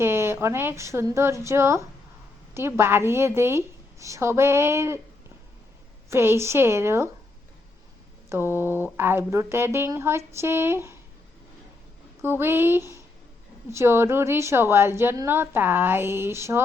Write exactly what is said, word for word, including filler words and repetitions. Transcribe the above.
অনেক সৌন্দর্যটি বাড়িয়ে দেই সবের ফেসেরও। তো আইব্রো থ্রেডিং হচ্ছে খুবই জরুরি সবার জন্য, তাই।